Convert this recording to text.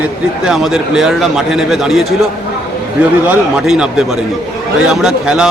নেতৃত্বে আমাদের প্লেয়াররা মাঠে নেমে দাঁড়িয়েছিল, বিরোধী দল মাঠেই নামতে পারেনি। তাই আমরা খেলা।